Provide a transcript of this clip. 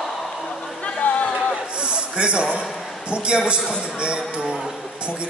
그래서 포기하고 싶었는데 또 포기를.